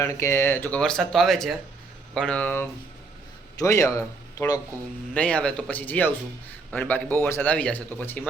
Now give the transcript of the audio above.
કારણ કે જો કે વરસાદ તો આવે છે, પણ જોઈએ હવે થોડોક નહીં આવે તો પછી જઈ આવશું, અને બાકી બહુ વરસાદ આવી જશે તો પછી.